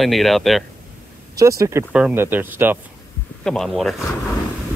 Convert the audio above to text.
I need out there, just to confirm that there's stuff. Come on, water.